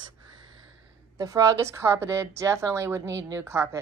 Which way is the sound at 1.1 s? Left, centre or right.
Centre.